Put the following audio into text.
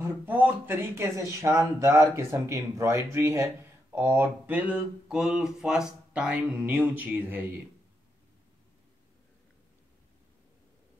भरपूर तरीके से शानदार किस्म की एम्ब्रॉयडरी है और बिल्कुल first time new चीज़ है ये।